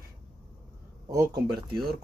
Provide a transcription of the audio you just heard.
O convertidor.